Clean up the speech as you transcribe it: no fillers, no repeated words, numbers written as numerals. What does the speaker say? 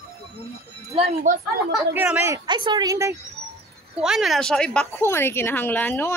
Okay ra may. Ay, sorry, Inday. Kuan man na siya, oy, bako man ay kinahanglanon.